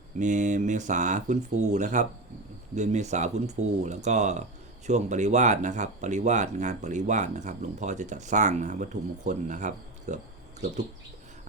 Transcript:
เมษาฟื้นฟูนะครับ เดือนเมษาฟื้นฟู แล้วก็ช่วงปริวาสนะครับ ปริวาสงานปริวาสนะครับ หลวงพ่อจะจัดสร้างนะครับวัตถุมงคลนะครับ เกือบทุก